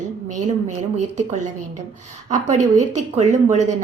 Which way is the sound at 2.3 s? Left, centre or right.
Right.